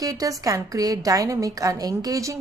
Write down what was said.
Educators can create dynamic and engaging